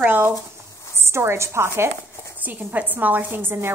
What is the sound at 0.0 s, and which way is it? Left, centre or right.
A woman's voice, right.